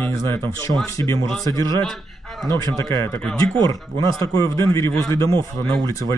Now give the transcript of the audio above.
Я не знаю, там в чем в себе может содержать. Ну, в общем, такой декор. У нас такое в Денвере возле домов на улице.